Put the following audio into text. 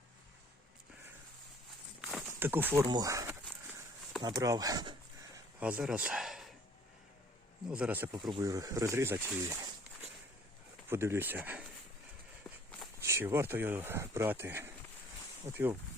Таку форму набрав. А зараз, ну, зараз я попробую розрізати і подивлюся, чи варто його брати. От його.